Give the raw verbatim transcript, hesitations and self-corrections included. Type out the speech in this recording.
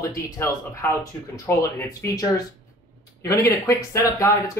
The details of how to control it and its features. You're gonna get a quick setup guide that's